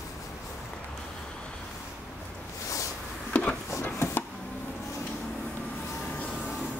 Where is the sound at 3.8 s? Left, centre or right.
Left.